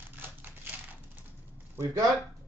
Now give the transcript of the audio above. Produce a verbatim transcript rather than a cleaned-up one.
We've got